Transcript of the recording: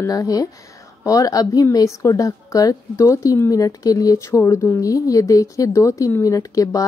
है। और अभी मैं इसको ढककर 2-3 मिनट के लिए छोड़ दूंगी। ये देखिए 2-3 मिनट के बाद।